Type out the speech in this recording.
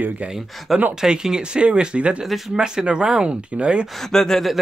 Game. They're not taking it seriously. They're just messing around, you know? They're